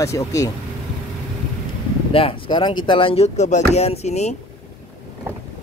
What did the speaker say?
Masih oke. Nah, sekarang kita lanjut ke bagian sini.